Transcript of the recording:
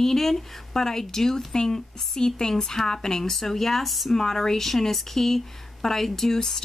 Needed, but I do see things happening. So yes, moderation is key, but I do